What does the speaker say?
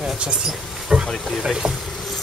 Yeah, just here. Hier weg.